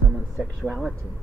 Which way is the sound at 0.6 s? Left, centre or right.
Centre.